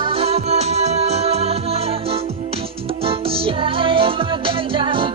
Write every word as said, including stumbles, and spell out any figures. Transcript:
Siya'y magandang.